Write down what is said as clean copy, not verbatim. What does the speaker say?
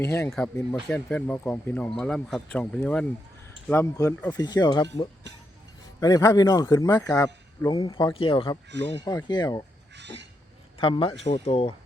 มีแห้งครับมินหมอแค้นแฟนหมอกองพี่น้องหมอลำครับช่องพญวัน ลำเพลิน Official ครับ วันนี้พาพี่น้องขึ้นมากราบหลวงพ่อแก้วครับหลวงพ่อแก้ว ธรรมโชโต